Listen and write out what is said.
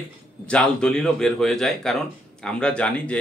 জাল দলিলও বের হয়ে যায়। কারণ আমরা জানি যে